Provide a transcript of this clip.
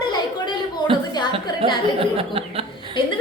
ലൈക്കോടയിൽ പോണത് ഞാൻ കുറെ ടാറ്റ കൊടുക്കും. എന്നിട്ട്.